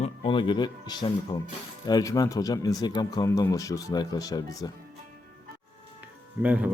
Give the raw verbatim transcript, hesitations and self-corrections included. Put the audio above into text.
Ona göre işlem yapalım. Ercüment Hocam Instagram kanalından ulaşıyorsunuz arkadaşlar bize. Merhaba.